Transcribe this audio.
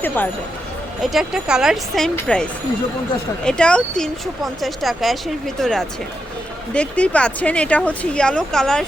পারবে। এটা একটা colour, same price. 350 টাকা। এটাও 350 টাকা, অ্যাশের ভিতরে আছে, দেখতেই পাচ্ছেন। এটা হচ্ছে ইয়েলো কালার।